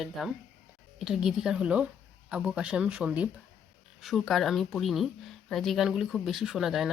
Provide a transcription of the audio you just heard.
দাম। এটার গীতিকার হলো আবু কাশেম সন্দীপ। সুরকার আমি পড়িনি, মানে যে গানগুলি খুব বেশি শোনা যায় না।